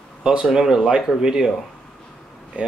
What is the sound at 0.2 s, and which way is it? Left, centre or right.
Speech, centre.